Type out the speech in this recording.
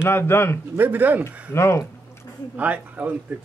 Not done. Maybe done. No. I want to.